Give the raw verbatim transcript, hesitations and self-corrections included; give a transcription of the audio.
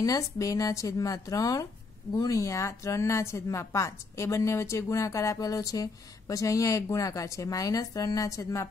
Minus બેના છેદમાં ત્રણ ગુણ્યા ત્રણના છેદમાં પાંચ, એ બંને વચ્ચે ગુણાકાર આપેલો છે. પછી અહીંયા એક ગુણાકાર છે, માઇનસ ત્રણના છેદમાં.